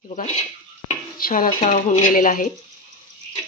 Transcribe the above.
बघा, छान असा होऊन गेलेला आहे.